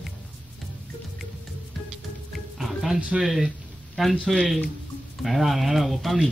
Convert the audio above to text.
啊，干脆，来啦来啦，我帮你。